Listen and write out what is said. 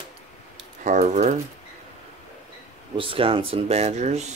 Harvard, Wisconsin Badgers.